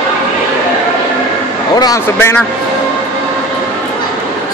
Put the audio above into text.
Hold on, Savannah.